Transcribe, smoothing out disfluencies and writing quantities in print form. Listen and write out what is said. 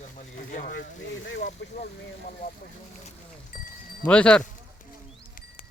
Mule sir.